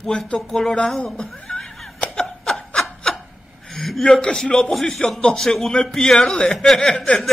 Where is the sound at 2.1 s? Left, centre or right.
Centre.